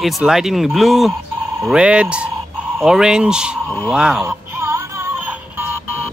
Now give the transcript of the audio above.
It's lighting blue, red, orange. Wow.